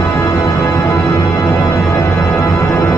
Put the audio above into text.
(no speech)